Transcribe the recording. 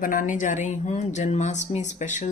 बनाने जा रही हूँ जन्माष्टमी स्पेशल।